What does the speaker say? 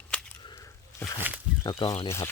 นะครับ แล้วก็เนี่ยครับ